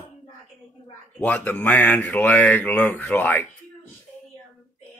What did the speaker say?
What the man's leg looks like.